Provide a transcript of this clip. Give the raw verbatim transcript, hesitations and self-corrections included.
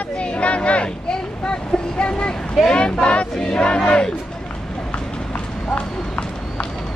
いらない。原発いらない。原発いらない。